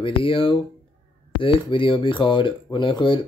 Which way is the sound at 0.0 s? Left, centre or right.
Left.